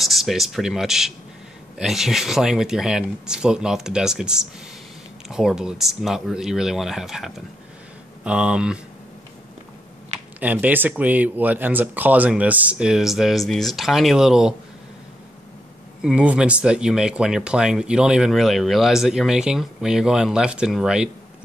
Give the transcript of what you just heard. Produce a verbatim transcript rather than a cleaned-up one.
Space pretty much, and you're playing with your hand, it's floating off the desk. It's horrible. It's not what you really want to have happen. Um, and basically what ends up causing this is there's these tiny little movements that you make when you're playing that you don't even really realize that you're making. When you're going left and right,